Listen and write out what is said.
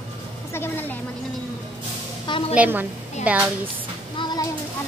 Tapos lagyan mo ng lemon, inumin mo. Para mawala Lemon. Ayan. Bellies. Mawala yung ano.